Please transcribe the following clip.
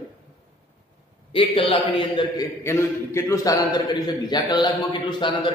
એક કલાકની અંદર એનું કેટલું સ્થાનાંતર કર્યું છે, બીજા કલાકમાં કેટલું સ્થાનાંતર.